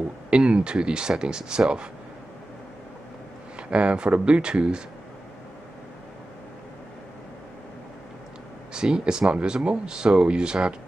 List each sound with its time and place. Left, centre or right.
0.3 s speech: centre
3.5 s speech: right
8.7 s speech: centre